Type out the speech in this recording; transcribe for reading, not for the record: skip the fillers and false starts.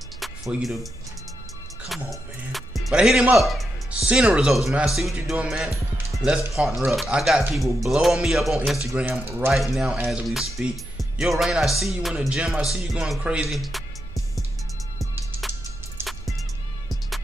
For you to come on, man. But I hit him up. Seen the results, man. I see what you're doing, man. Let's partner up. I got people blowing me up on Instagram right now as we speak. Yo, Rain, I see you in the gym. I see you going crazy.